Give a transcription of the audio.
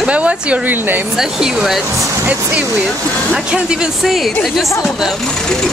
But what's your real name? It's Hiwot. It's Hiwot. I can't even say it. I just told them.